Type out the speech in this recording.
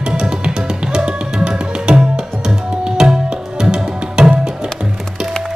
(no speech)